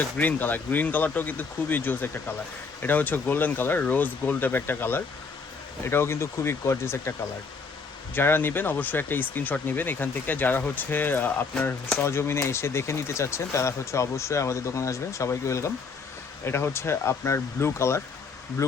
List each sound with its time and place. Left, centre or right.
0.0 s speech: left
8.1 s speech: left